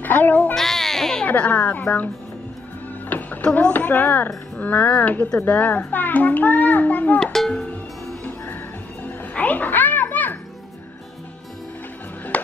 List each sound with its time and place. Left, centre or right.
0.0 s child singing: left
0.6 s baby cry: centre
1.2 s speech: left
3.1 s music: left
3.6 s a child's voice: left
8.2 s music: left